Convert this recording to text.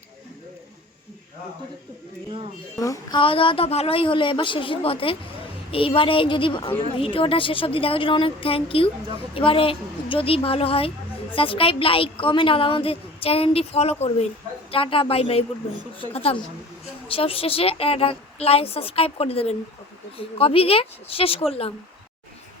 খাওয়া দাওয়া তো ভালোই হলো, এবার শেষের পথে। এইবারে যদি ভিডিওটা শেষ অবধি দেখার জন্য অনেক thank you. এবারে যদি ভালো হয় subscribe, like, comment আর আমাদের চ্যানেলটি ফলো করবেন। Tata, bye bye, good bye, খতম। সব শেষে একটা লাইক, সাবস্ক্রাইব করে দেবেন। কফিকে শেষ করলাম।